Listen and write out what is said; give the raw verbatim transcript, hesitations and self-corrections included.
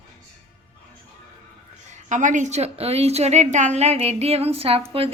আমার ইঁচড় ইঁচড়ের ডালনা রেডি এবং সার্ভ করে।